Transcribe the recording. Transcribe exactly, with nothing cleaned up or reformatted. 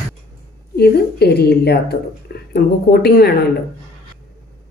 ഇത് എരിയില്ലാത്തത്. നമുക്ക് കോട്ടിങ് വേണമല്ലോ.